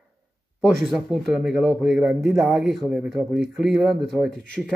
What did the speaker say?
Poi ci sono appunto la megalopoli dei Grandi Laghi, con le metropoli di Cleveland, Detroit e Chicago.